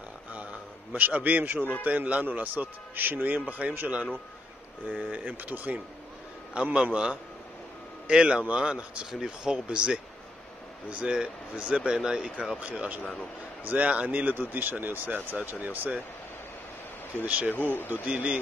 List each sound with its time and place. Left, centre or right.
0.3 s a man's voice: right
6.5 s speech: right
11.0 s speech: centre
12.5 s speech: right
13.0 s a man's voice: left
13.7 s speech: right
14.5 s speech: right
17.5 s speech: left
18.0 s speech: right